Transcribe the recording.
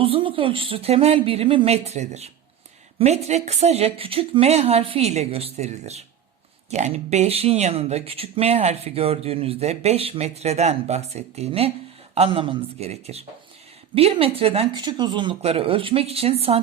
Uzunluk ölçüsü temel birimi metredir. Metre kısaca küçük m harfi ile gösterilir. Yani 5'in yanında küçük m harfi gördüğünüzde 5 metreden bahsettiğini anlamanız gerekir. 1 metreden küçük uzunlukları ölçmek için